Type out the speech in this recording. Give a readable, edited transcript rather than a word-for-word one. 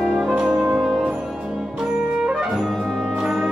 (no speech)